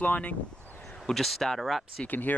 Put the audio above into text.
Lining. We'll just start her up so you can hear